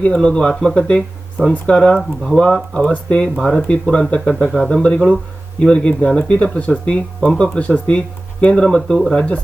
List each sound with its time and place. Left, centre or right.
0.0 s speech: centre